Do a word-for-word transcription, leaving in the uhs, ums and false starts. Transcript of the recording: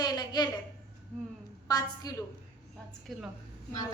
द्यायला गेले पाच किलो. पाच किलो.